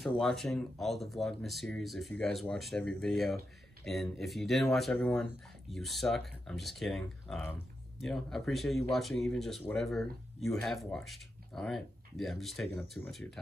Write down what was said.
For watching all the Vlogmas series. If you guys watched every video, and if you didn't watch everyone, you suck. I'm just kidding. You know, I appreciate you watching even just whatever you have watched. All right. Yeah, I'm just taking up too much of your time.